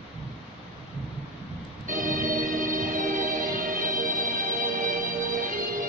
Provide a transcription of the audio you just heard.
(no speech)